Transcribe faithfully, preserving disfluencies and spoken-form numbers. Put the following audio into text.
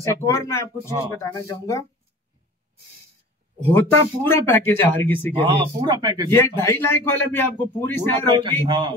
एक और मैं आपको चीज हाँ। बताना चाहूंगा, होता पूरा पैकेज है हर किसी के लिए। हाँ, पूरा पैकेज। ये ढाई लाख वाला भी आपको पूरी सैर होगी। हाँ।